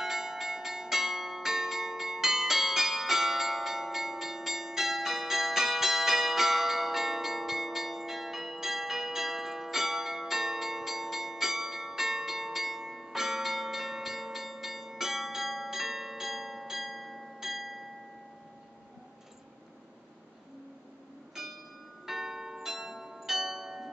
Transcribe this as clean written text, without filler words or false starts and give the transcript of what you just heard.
(no speech)